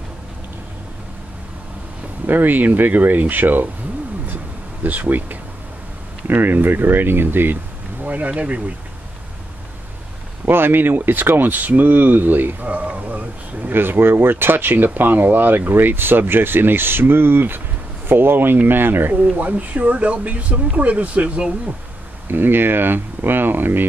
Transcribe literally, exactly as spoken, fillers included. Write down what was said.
Very invigorating show this week. Very invigorating indeed. Why not every week? Well, I mean, it's going smoothly. Oh, well, let's see. Because we're, we're touching upon a lot of great subjects in a smooth, flowing manner. Oh, I'm sure there'll be some criticism. Yeah, well, I mean...